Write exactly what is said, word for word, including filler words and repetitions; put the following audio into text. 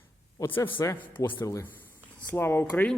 Оце все постріли. Слава Україні!